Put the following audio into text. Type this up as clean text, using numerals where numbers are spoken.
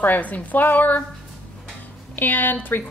Rising flour and 3